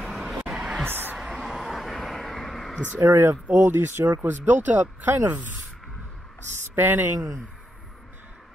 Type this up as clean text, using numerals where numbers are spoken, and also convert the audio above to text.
This area of old East York was built up kind of spanning